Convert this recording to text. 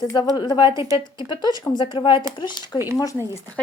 Заливаєте кипяточком, закриваєте кришечкою і можна їсти.